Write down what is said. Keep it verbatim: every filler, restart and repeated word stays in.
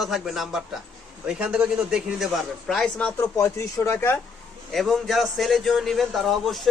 থাকবে নাম্বারটা, ওইখান থেকে কিন্তু দেখে নিতে পারবেন। প্রাইস মাত্র পঁয়ত্রিশশো টাকা এবং যারা সেলের জন্য নেবেন তারা অবশ্যই।